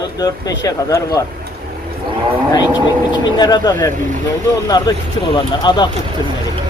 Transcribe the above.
4-5'e kadar var. Yani 2000 lira da verdiğimiz oldu. Onlar da küçük olanlar, adaklık türleri.